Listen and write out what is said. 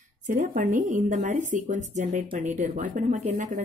சரியா? பண்ணி இந்த மாதிரி சீக்வன்ஸ் ஜென்ரேட் பண்ணிட்டு இருப்போம். இப்போ நமக்கு என்ன